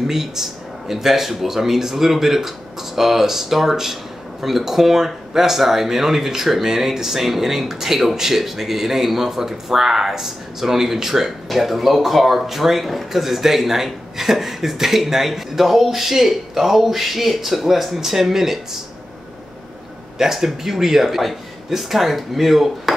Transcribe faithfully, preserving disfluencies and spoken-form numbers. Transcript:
Meats and vegetables. I mean, there's a little bit of uh, starch from the corn. That's all right, man. Don't even trip, man. It ain't the same. It ain't potato chips, nigga. It ain't motherfucking fries. So don't even trip. You got the low carb drink, because it's date night. It's date night. The whole shit, the whole shit took less than ten minutes. That's the beauty of it. Like, this kind of meal.